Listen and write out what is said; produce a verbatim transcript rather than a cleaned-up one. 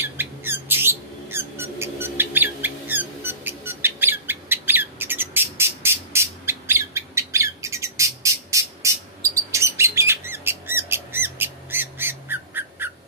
(no speech)